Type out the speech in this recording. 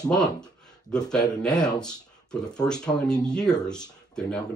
Month, the Fed announced for the first time in years, they're now going